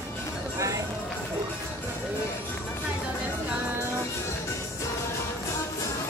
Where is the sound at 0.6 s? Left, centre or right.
Right.